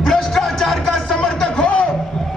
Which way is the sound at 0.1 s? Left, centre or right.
Centre.